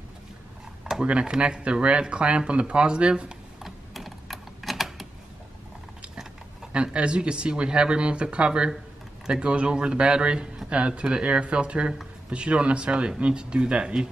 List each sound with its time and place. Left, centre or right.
1.0 s speech: right
3.6 s typing: centre
6.7 s speech: right